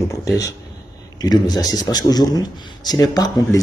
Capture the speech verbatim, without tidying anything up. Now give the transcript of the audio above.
Nous protège, que Dieu nous assiste. Parce qu'aujourd'hui, ce n'est pas contre les